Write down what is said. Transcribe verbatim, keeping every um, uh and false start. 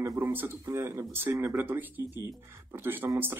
Nebudou muset úplně, nebo se jim nebude tolik chtít jít, protože ta monstra.